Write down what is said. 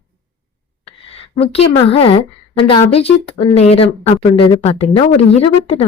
முக்கியமாக அந்த அபிஜித் நேரம் அப்படின்றது பார்த்தீங்கன்னா ஒரு 24